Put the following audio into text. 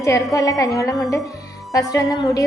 ചേർക്കുമല്ല, കഞ്ഞിവെള്ളം കൊണ്ട് ഫസ്റ്റ് ഒന്ന് മുടി.